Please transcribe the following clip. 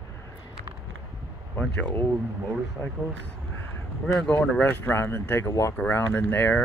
Bunch of old motorcycles. We're gonna go in the restaurant and take a walk around in there.